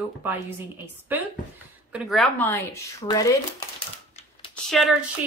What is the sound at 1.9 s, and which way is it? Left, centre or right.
Speech, centre.